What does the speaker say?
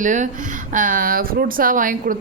ஃப்ரூட்ஸாக வாங்கி.